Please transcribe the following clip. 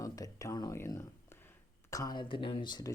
തെറ്റാണോ എന്ന്. കാലത്തിനനുസരിച്ച്.